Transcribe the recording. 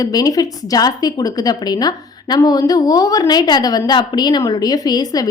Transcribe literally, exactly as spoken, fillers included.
Benefits ஜாஸ்தி கொடுக்குது அப்படின்னா, நம்ம வந்து ஓவர் நைட் அதை வந்து அப்படியே நம்மளுடைய ஃபேஸில்.